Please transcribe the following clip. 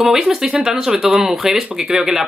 Como veis, me estoy centrando sobre todo en mujeres porque creo que la